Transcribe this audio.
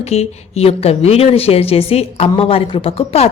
ఈ యొక్క వీడియోని షేర్ చేసి అమ్మవారి కృపకు.